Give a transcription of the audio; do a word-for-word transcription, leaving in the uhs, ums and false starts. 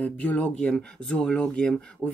Biologiem, zoologiem.